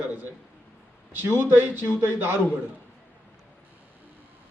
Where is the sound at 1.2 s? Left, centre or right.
Right.